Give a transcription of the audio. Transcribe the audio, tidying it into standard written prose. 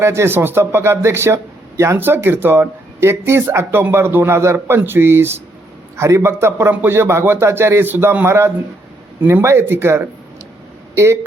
संस्थापक अध्यक्ष यांचं कीर्तन 31 ऑक्टोंबर 2025. हरिभक्त परमपूज्य भागवताचार्य सुदाम महाराज निंबायतीकर. 1.